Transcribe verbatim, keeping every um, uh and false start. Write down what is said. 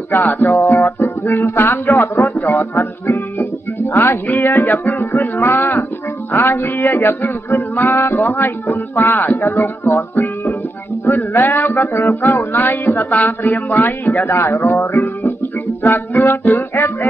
จ้าจอดถึงสามยอดรถจอดทันทีอาเฮียอย่าเพิ่งขึ้นมาอาเฮียอย่าเพิ่งขึ้นมาขอให้คุณป้าจะลงก่อนทีขึ้นแล้วก็เถิบเข้าในสตางค์เตรียมไว้จะได้รอรี จากเมืองถึงเอส